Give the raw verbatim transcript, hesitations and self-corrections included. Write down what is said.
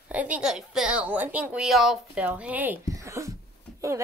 I think I fell. I think we all fell. Hey. Hey,